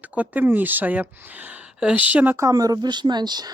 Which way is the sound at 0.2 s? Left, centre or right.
Right.